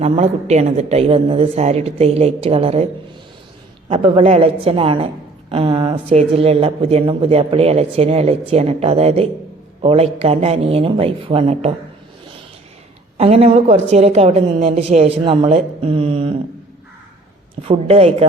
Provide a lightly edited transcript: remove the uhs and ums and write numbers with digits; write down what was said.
നമ്മളെ കുട്ടിയാണ് കേട്ടോ ഈ വന്നത്, സാരി എടുത്ത ഈ ലൈറ്റ് കളറ്. അപ്പോൾ ഇവിടെ ഇളച്ചനാണ് സ്റ്റേജിലുള്ള പുതിയണ്ണും പുതിയാപ്പിളി ഇളച്ചനും ഇളച്ചിയാണ് കേട്ടോ. അതായത് ഓളെ ഇക്കാന്റെ അനിയനും വൈഫുമാണ് കേട്ടോ. അങ്ങനെ നമ്മൾ കുറച്ച് നേരമൊക്കെ അവിടെ നിന്നതിന് ശേഷം നമ്മൾ ഫുഡ് കഴിക്കാൻ.